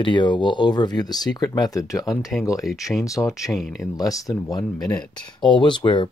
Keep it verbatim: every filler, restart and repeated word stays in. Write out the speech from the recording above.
Video will overview the secret method to untangle a chainsaw chain in less than one minute. Always wear